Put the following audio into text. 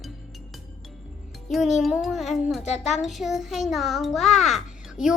ยูนิมูหนูจะตั้งชื่อให้น้องว่ายู